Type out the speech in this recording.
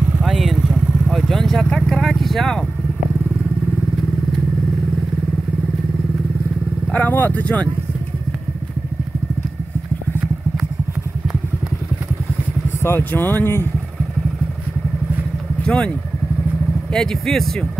Vai indo, Johnny. Ó, o Johnny já tá craque já, ó. Para a moto, Johnny. Só o Johnny. Johnny, é difícil?